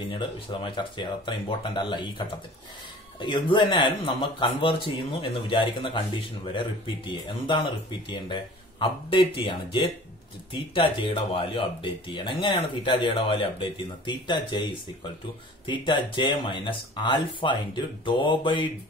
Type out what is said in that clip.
പിന്നീട് വിശദമായി ചർച്ച ചെയ്യാം. അത്ര ഇമ്പോർട്ടന്റ് അല്ല ഈ ഘട്ടത്തിൽ. എന്ത് തന്നെയായാലും നമ്മൾ കൺവേർജ് ചെയ്യുന്നു എന്ന് വിചാരിക്കുന്ന കണ്ടീഷൻ വരെ റിപ്പീറ്റ് ചെയ്യുക. എന്താണ് റിപ്പീറ്റ് ചെയ്യേണ്ടത്? അപ്ഡേറ്റ് ചെയ്യാണ്. തീറ്റ ജെയുടെ വാല്യൂ അപ്ഡേറ്റ് ചെയ്യണം. എങ്ങനെയാണ് തീറ്റ ജെയുടെ വാല്യൂ അപ്ഡേറ്റ് ചെയ്യുന്നത്? Theta j is equal to theta j minus alpha into doh by